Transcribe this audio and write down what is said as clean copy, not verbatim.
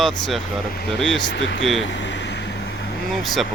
Характеристики. Ну, все.